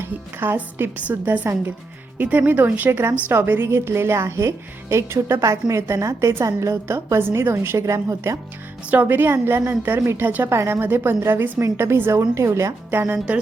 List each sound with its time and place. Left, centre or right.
0.0 s a woman's voice: right
0.5 s a woman's voice: right
7.9 s a woman's voice: right
8.9 s a woman's voice: right
12.3 s a woman's voice: right
12.9 s speech: right